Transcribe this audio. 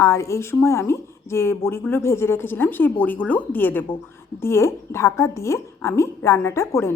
আর এই সময় আমি যে বড়িগুলো ভেজে রেখেছিলাম সেই বড়িগুলো দিয়ে দেব। দিয়ে ঢাকা দিয়ে আমি রান্নাটা করে।